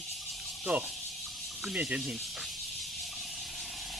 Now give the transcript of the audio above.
Go，四面悬停。